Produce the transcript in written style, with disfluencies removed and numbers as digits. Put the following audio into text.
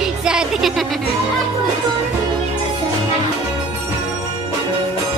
Si ate.